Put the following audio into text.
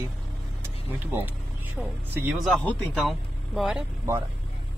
Muito bom. Show. Seguimos a ruta então. Bora? Bora.